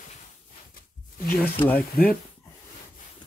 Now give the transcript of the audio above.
Just like that.